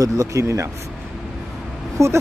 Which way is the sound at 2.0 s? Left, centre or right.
Right.